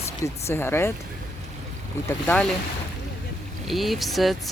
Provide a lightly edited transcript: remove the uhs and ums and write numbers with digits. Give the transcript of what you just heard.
З-під сигарет і так далі. І все це.